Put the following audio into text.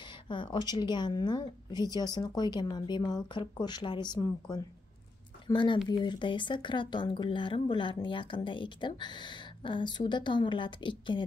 Ochilganini videosini qo'yganman, bemalol kirib ko'rishlaringiz mumkin. Mana bu yerda esa kraton gullarim, bularni yaqinda ekdim. Suvda tomirlatib ekkan.